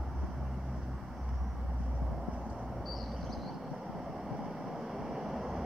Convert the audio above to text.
(no speech)